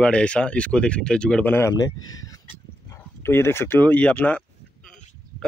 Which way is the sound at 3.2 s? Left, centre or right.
Left.